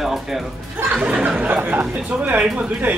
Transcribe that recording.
अप्ठ्यारो। सबैले हाइटमा दुईटा।